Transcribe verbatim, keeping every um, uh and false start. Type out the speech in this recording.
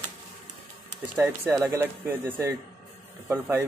इस टाइप से अलग अलग, जैसे ट्रिपल फाइव।